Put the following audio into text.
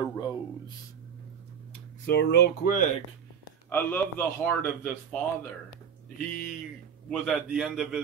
Rose. So real quick, I love the heart of this father. He was at the end of his